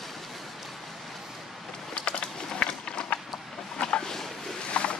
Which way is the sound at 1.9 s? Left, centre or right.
Left.